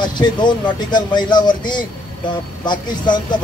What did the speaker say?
502 nautical मैलावरती पाकिस्तानचं.